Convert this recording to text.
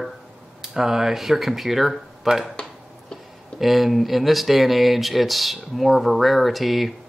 your computer, but in this day and age, it's more of a rarity.